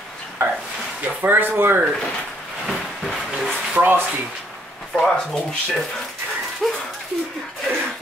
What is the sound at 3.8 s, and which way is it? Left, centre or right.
Speech, right.